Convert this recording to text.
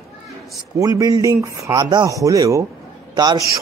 School building ফাঁদা হলেও তার।